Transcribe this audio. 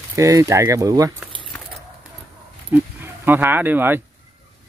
Cái chạy ra bự quá. Thôi thả đi mày.